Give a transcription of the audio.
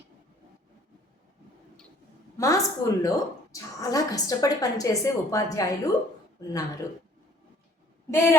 మా స్కూల్లో చాలా కష్టపడి పనిచేసే ఉపాధ్యాయులు ఉన్నారు. There.